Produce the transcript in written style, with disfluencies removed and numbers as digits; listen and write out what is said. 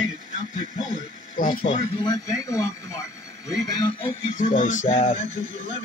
Out to Kohler. Last one. For the left angle off the mark. Rebound, Oki for Very sad.